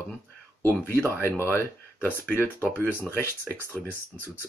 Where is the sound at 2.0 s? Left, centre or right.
Left.